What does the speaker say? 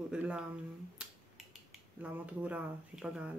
La montatura si paga.